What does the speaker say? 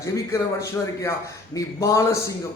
ஜெபிக்கிற மனுஷனா இருக்கியா? நீ பாலசிங்கம்.